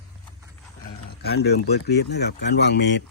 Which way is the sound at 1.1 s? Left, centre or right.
Left.